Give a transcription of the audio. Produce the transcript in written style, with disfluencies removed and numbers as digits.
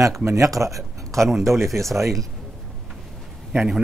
هناك من يقرأ قانون دولي في إسرائيل، يعني.